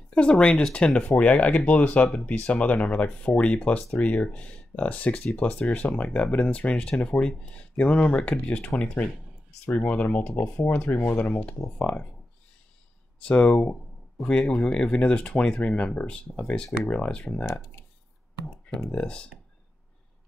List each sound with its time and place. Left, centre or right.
0.1 s speech: centre
13.2 s speech: centre
17.5 s speech: left
18.9 s speech: centre